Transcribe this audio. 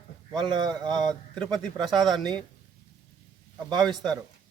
వాళ్ళ తిరుపతి ప్రసాదాన్ని భావిస్తారు.